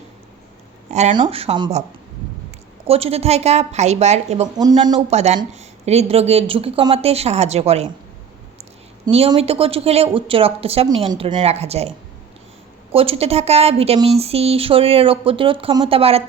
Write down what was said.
এড়ানো সম্ভব। কচুতে থাকা ফাইবার এবং অন্যান্য উপাদান হৃদরোগের ঝুঁকি কমাতে সাহায্য করে। নিয়মিত কচু খেলে উচ্চ রক্তচাপ নিয়ন্ত্রণে রাখা যায়। কচুতে থাকা ভিটামিন সি শরীরের রোগ প্রতিরোধ ক্ষমতা বাড়াতে।